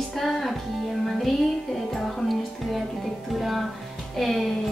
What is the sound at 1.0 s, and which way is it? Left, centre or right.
Music, centre.